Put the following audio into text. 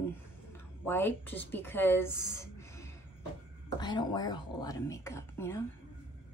Wipe, just because I don't wear a whole lot of makeup, you know?